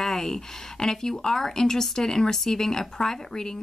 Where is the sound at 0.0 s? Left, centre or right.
Centre.